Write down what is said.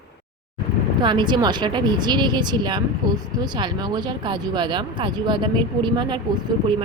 তো আমি যে মশলাটা ভিজিয়ে রেখেছিলাম, পোস্ত, চালমগজ আর কাজু বাদাম, কাজু বাদামের পরিমাণ আর পোস্তর পরিমাণ।